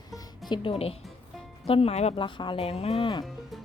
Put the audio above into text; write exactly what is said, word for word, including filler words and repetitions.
คิดดูดิ ต้นไม้แบบราคาแรงมาก